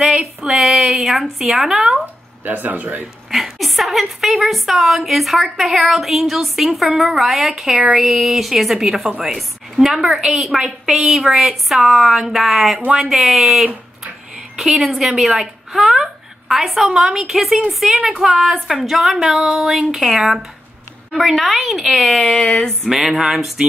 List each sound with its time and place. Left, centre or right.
0.0 s a woman's voice: centre
2.4 s speech: right
3.3 s a woman's voice: centre
15.0 s a woman's voice: centre
17.8 s speech: centre
18.2 s a woman's voice: centre
19.0 s a woman's voice: centre
22.4 s a sound: left
22.8 s a woman's voice: centre